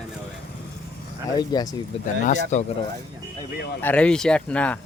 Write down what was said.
આવી ગયા છે બધા નાસ્તો કરવા. આ રવિ શેઠ ના.